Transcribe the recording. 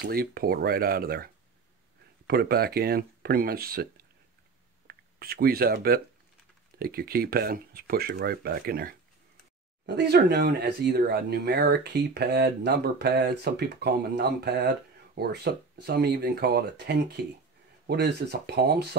Sleeve, pull it right out of there. Put it back in, pretty much squeeze out a bit. Take your keypad, just push it right back in there. Now these are known as either a numeric keypad, number pad, some people call them a numpad, or some even call it a 10 key. What is it? It's a palm